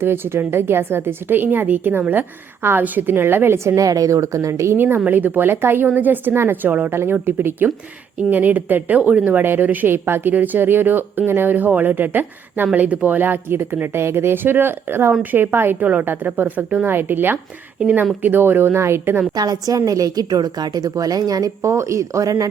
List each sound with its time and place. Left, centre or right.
0.0 s a woman's voice: right
19.3 s a woman's voice: right